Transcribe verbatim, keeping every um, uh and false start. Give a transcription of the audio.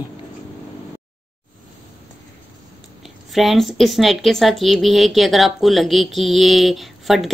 friends, इस net के साथ ये भी है कि अगर आपको लगे कि ये फट